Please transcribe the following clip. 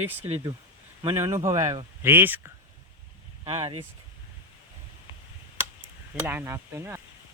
Risk લીધું, મને અનુભવ આવ્યો. રિસ્ક. હા, રિસ્ક. એટલે આ નાખતો ને.